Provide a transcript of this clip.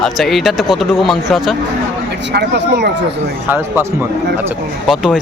আচ্ছা, এইটাতে কতটুকু মাংস আছে? 5.5 মণ মাংস আছে ভাই। 5.5 মণ। আচ্ছা, কত হয়েছে?